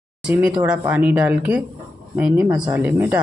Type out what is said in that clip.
उसी में थोड़ा पानी डाल के मैंने मसाले में डाल।